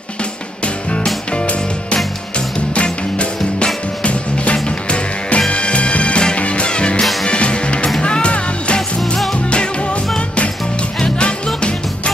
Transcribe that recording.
I'm just a lonely woman, and I'm looking.